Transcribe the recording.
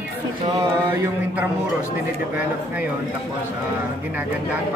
So, yung Intramuros, dinidevelop ngayon, tapos ginagandahan pa.